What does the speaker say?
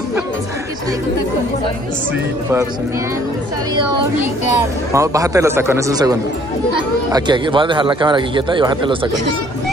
Es porque traigo tacones hoy. Sí, parce. Me han sabido obligar. Vamos, bájate los tacones un segundo. Aquí, aquí, voy a dejar la cámara aquí quieta y bájate los tacones.